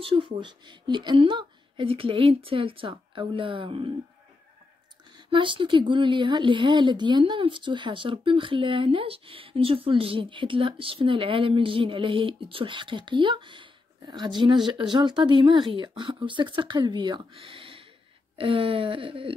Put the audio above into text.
نشوفوش، لأن هذيك العين الثالثة اولا ما عرفتش شنو كيقولوا ليها، الهالة ديالنا ما مفتوحاش، ربي ما خلاناش نشوفوا الجن، حيت لا شفنا العالم الجن على هيئته الحقيقية غتجينا جلطة دماغية او سكته قلبية.